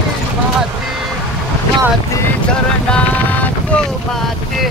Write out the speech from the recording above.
माथि माथि झरनाको माथि।